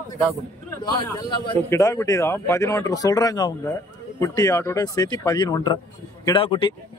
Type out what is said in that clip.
கிடா குட்டி. ஸோ கிடா குட்டி தான் 11 சொல்றாங்க அவங்க. குட்டி ஆட்டோட சேர்த்து 11.5 கிடா குட்டி.